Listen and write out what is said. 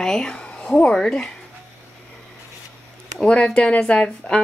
Hoard. What I've done is I've